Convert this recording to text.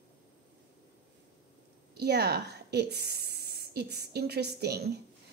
Yeah, it's interesting.